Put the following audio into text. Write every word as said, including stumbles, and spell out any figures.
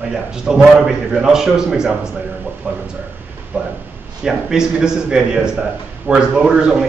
Uh, yeah, just a lot of behavior, and I'll show some examples later of what plugins are. But yeah, basically this is the idea, is that whereas loaders only